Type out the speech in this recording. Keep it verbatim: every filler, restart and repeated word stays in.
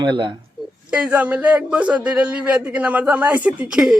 ঝামেলা? এই ঝামেলা এক বছর ধরে লিবিয়া থেকে আমার জামাই আইসে থেকে।